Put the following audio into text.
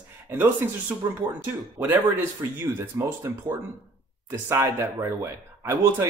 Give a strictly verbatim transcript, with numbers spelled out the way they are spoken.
And those things are super important too. Whatever it is for you that's most important, decide that right away. I will tell you.